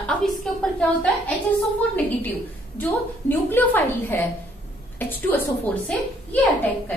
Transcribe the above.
अब इसके ऊपर क्या होता है, HSO4 negative जो न्यूक्लियोफाइल है H2SO4 से ये अटैक।